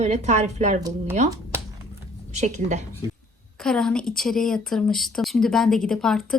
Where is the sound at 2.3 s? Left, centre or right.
Right.